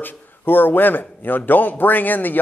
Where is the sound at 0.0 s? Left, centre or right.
Left.